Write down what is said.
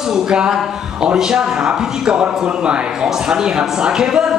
สู่การออดิชั่นหาพิธีกรคนใหม่ของสถานีหรรษาเคเบิล